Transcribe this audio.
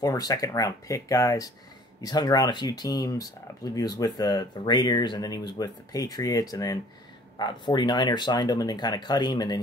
Former second-round pick, guys. He's hung around a few teams. I believe he was with the Raiders, and then he was with the Patriots, and then the 49ers signed him and then kind of cut him, and then